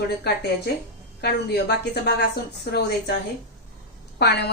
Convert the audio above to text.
थोडे काटे याचे काढून घेऊया. बाकीचा भाग असून राहू द्यायचा आहे. पाण्यामध्ये.